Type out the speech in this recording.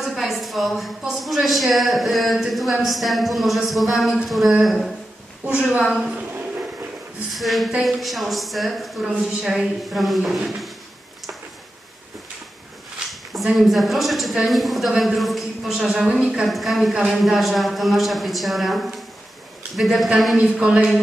Drodzy Państwo, posłużę się tytułem wstępu może słowami, które użyłam w tej książce, którą dzisiaj promujemy. Zanim zaproszę czytelników do wędrówki poszarzałymi kartkami kalendarza Tomasza Pyciora, wydeptanymi w kolejny